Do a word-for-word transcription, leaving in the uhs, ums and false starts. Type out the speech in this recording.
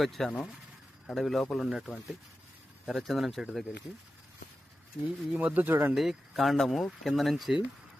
వచ్చాను అడవి లోపల ఉన్నటువంటి ఎర్రచందనం చెట్టు దగ్గరికి. ఈ ఈ మొద్దు చూడండి, కాండము కింద నుంచి.